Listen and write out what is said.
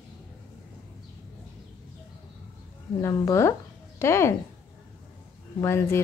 Number 10. 1 0.